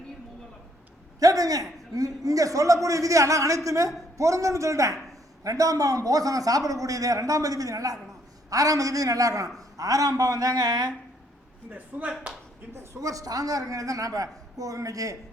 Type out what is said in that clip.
கேட்டுங்க, இங்கே சொல்லக்கூடிய விதி ஆனால் அனைத்துமே பொருந்துன்னு சொல்லிட்டேன். ரெண்டாம் பாவம் போசனம் சாப்பிடக்கூடியது. ரெண்டாம் அதிபதி நல்லா இருக்கணும், ஆறாம் அதிபதி நல்லா இருக்கணும். ஆறாம் பாவம் தாங்க இந்த சுகர். இந்த சுகர் ஸ்ட்ராங்காக இருக்கிறது தான் நான் இன்னைக்கு.